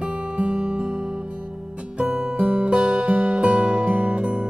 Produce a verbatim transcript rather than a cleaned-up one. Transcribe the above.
(no speech)